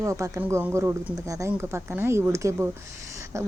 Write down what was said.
ఒక పక్కన గోంగూర ఉడుకుతుంది కదా, ఇంకో పక్కన ఈ ఉడికే.